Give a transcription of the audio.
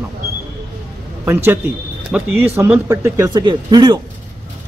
ನಾವು ಪಂಚಾಯತಿ ಮತ್ತು ಈ ಸಂಬಂಧಪಟ್ಟ ಕೆಲಸಕ್ಕೆ PDO.